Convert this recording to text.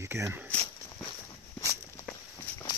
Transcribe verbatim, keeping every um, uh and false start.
Again.